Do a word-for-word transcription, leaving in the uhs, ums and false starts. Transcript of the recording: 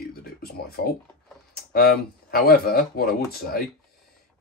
That it was my fault. Um, however, what I would say